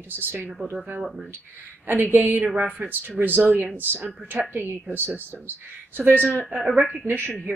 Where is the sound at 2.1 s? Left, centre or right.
Right.